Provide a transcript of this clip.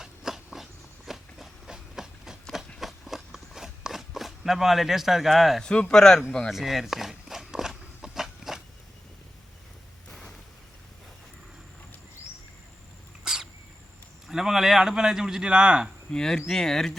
என்ன பங்காளி, டேஸ்ட்டாக இருக்கா? சூப்பராக இருக்கும் பங்காளி. சரி சரி. என்ன பங்காளி, அடுப்பெல்லாம் ஏற்றி முடிச்சிட்டீங்களா? எரிச்சு எரிச்சு.